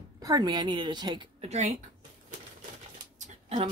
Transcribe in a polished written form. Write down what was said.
Pardon me, I needed to take a drink. And I'm